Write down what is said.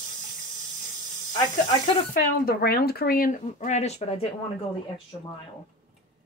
I could have found the round Korean radish, but I didn't want to go the extra mile.